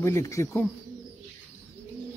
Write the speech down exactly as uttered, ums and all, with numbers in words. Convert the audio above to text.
اللي قلت لكم.